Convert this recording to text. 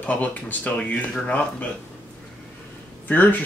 Public can still use it or not, but if you're interested.